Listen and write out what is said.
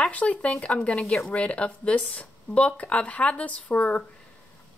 I actually think I'm gonna get rid of this book. I've had this for